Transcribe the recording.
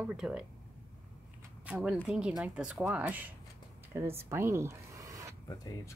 Over to it. I wouldn't think he'd like the squash because it's spiny. But they eat.